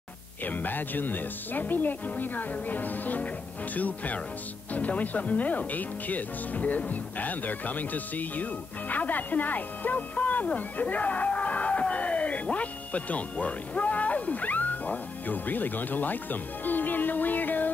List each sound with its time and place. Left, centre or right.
0.5 s speech: left